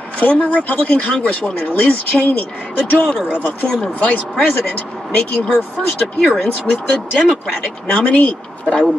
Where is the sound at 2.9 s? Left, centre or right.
Left.